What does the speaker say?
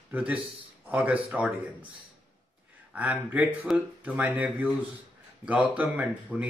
To this august audience. I am grateful to my nephews Gautam and Puneet.